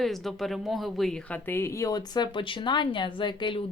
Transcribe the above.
До перемоги виїхати. І оце починання, за яке люди.